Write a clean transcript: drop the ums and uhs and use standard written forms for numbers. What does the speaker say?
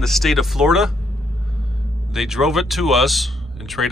The state of Florida. They drove it to us and traded.